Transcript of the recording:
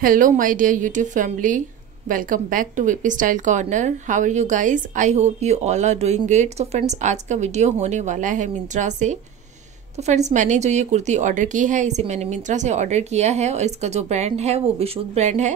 Hello my dear YouTube family, welcome back to VP Style Corner. How are you guys? I hope you all are doing great. तो friends, आज का video होने वाला है मिंत्रा से। तो फ्रेंड्स, मैंने जो ये कुर्ती ऑर्डर की है इसे मैंने मिंत्रा से ऑर्डर किया है और इसका जो ब्रांड है वो विशुद्ध ब्रांड है।